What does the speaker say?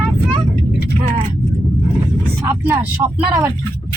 হ্যাঁ, আপনার স্বপ্নার আবার কি?